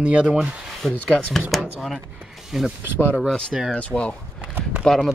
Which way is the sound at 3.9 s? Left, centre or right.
Left.